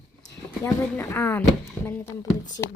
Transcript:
Я видно. А, в мене там були ці.